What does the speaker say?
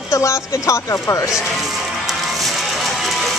The Alaskan taco first.